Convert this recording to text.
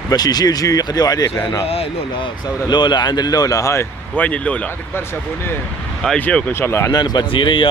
باش يجيو يقضيو عليك لهنا. هاي لولا صورة. لولا عند اللولا، هاي وين اللولا؟ عندك برشا abonnés. هاي جاوك ان شاء الله، عندنا باتزيريه.